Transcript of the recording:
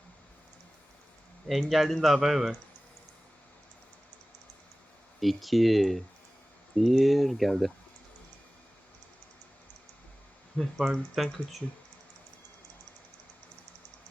En geldiğinde haber ver. 2, 1 geldi. Warwick'ten kaçıyor.